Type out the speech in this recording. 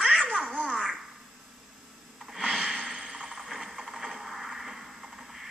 Out of here.